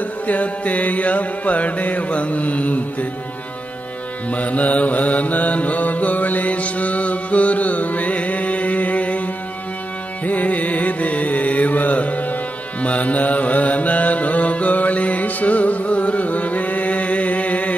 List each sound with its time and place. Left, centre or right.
0.3 s mantra: left
4.3 s mantra: left
10.2 s music: left
12.8 s mantra: left